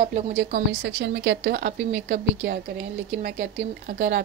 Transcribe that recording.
आप लोग मुझे कमेंट सेक्शन में कहते हो आप ही मेकअप भी क्या करें, लेकिन मैं कहती हूँ अगर आप।